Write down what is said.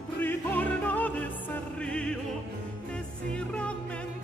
Ritorna ad esser rio, ne si rammenta.